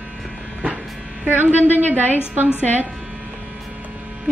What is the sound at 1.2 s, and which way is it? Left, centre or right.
Speech, right.